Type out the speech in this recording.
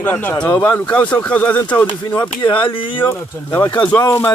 Awo pvanu, kausa ukazwa ze ntrawo zifini wapviye hali iyo. Ngapvakazwao.